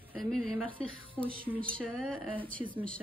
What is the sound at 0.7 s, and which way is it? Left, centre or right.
Speech, right.